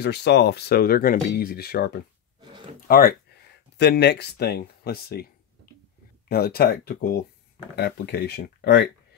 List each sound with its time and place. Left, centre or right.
0.0 s speech: left
6.2 s speech: left